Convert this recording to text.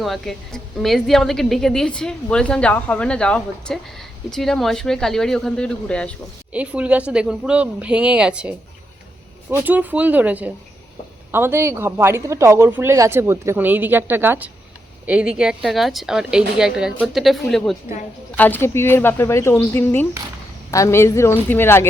কাকিমাকে। মেজ দিয়ে আমাদেরকে ডেকে দিয়েছে, বলেছিলাম যাওয়া হবে না, যাওয়া হচ্ছে। কিছুই না, মহেশপুরের কালীবাড়ি, ওখান থেকে একটু ঘুরে আসবো। এই ফুল গাছটা দেখুন পুরো ভেঙে গেছে, প্রচুর ফুল ধরেছে। আমাদের এই বাড়িতে টগর ফুলের গাছে ভর্তি। দেখুন এইদিকে একটা গাছ, এইদিকে একটা গাছ, আবার এইদিকে একটা গাছ, প্রত্যেকটা ফুলে ভর্তি। আজকে পিউয়ের বাপের বাড়িতে অন্তিম দিন, আর মেজদির অন্তিমের আগে।